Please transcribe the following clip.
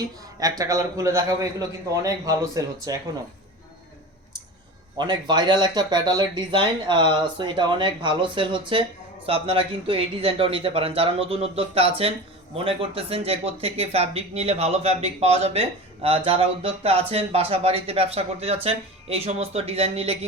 একটা কালার খুলে দেখাবো। এগুলো কিন্তু অনেক ভালো সেল হচ্ছে এখনো, অনেক ভাইরাল একটা প্যাটালের ডিজাইন। সো এটা অনেক ভালো সেল হচ্ছে। সো আপনারা কিন্তু এই ডিজাইনটাও নিতে পারেন। যারা নতুন উদ্যোক্তা আছেন, মনে করতেছেন যে কোত্থেকে ফ্যাব্রিক নিলে ভালো ফ্যাব্রিক পাওয়া যাবে, যারা উদ্যোক্তা আছেন, বাসা বাড়িতে ব্যবসা করতে যাচ্ছেন, এই সমস্ত ডিজাইন নিলে।